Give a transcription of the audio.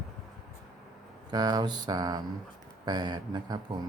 938 นะครับผม